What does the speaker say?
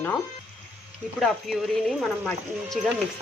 ఇప్పుడు ఆ ప్యూరీని మనం మంచిగా మిక్స్.